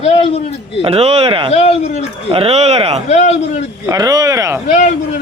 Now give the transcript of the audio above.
வேல் முருகனுக்கு அரோகரா. வேல் முருகனுக்கு அரோகரா. வேல் முருகனுக்கு அரோகரா. வேல் முருகனுக்கு.